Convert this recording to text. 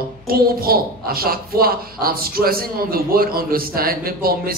Comprends. À chaque fois, I'm stressing on the word understand, mais pour.